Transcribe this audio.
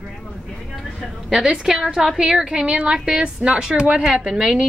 Now this countertop here came in like this. Not sure what happened. May need